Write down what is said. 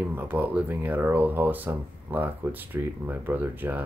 About living at our old house on Lockwood Street, and my brother John.